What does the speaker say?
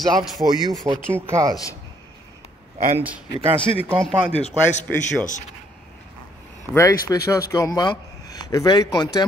Reserved for you for two cars. And you can see the compound is quite spacious. Very spacious compound, a very contemporary.